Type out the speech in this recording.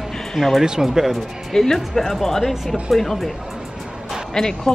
No, but this one's better though. It looks better, but I don't see the point of it. And it costs.